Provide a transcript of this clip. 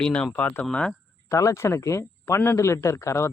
அப்படின்னு நம்ம பார்த்தோம்னா தலைச்சனுக்கு 12 லிட்டர் கறவை.